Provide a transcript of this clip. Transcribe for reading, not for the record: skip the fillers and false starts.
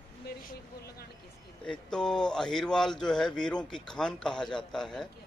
एक तो अहीरवाल जो है वीरों की खान कहा जाता है।